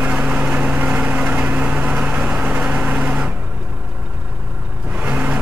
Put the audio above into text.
(no speech)